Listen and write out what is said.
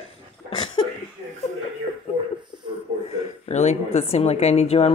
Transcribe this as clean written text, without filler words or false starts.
Really? Does it seem like I need you on